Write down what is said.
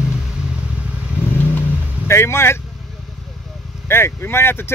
Hey, we might have to